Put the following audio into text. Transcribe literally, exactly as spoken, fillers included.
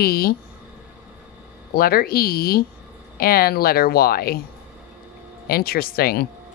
Letter E, and letter Y. Interesting.